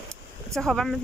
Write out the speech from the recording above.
Co chowamy w